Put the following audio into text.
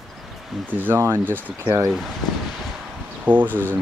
It's designed just to carry horses and